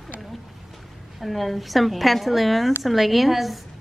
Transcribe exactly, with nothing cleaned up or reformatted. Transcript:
And then some pants. Pantaloons, some leggings. It has